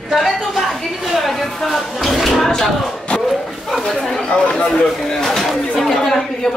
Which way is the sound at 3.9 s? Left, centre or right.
Centre.